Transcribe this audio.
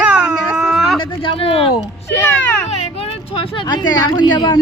সানডেতে যাবো। 6-7 আচ্ছা, এখন যাবো।